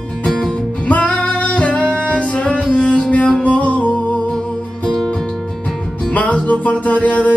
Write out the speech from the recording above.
Mereces mi amor, mas no faltaría de.